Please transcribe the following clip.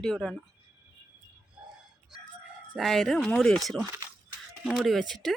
விடணும். இதாயிரும். மூடி வச்சுருவோம். மூடி வச்சுட்டு.